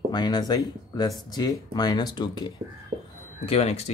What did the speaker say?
Minus I plus j minus 2k. ஓகேவா? Next.